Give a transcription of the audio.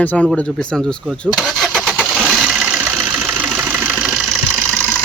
Sound కూడా చూపిస్తాను, చూసుకోవచ్చు.